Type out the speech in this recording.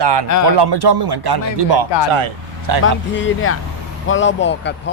ารย์คนเราไม่ชอบไม่เหมือนกันอย่างที่บอกใช่ใช่ครับ บางทีเนี่ยพอเราบอกกับ